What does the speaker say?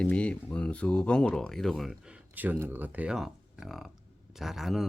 문수봉으로 이름을 지었는 것 같아요. 잘 아는.